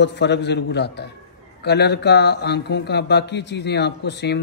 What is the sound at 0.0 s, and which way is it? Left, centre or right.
Speech, left.